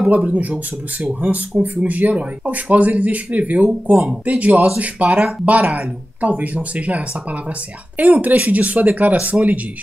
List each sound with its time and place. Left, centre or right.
0.1 s speech: right
8.0 s speech: right